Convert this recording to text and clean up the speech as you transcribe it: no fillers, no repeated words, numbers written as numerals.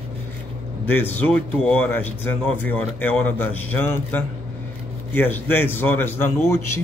18 horas, 19 horas é hora da janta. E às 10 horas da noite.